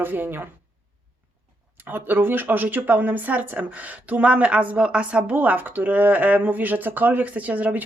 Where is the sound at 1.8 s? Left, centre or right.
Right.